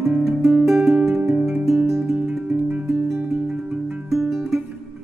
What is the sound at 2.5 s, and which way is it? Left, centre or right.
Music, right.